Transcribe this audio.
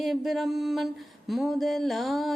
பிரம்மன் முதலா.